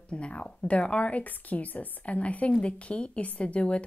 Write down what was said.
Now. There are excuses, and I think the key is to do it.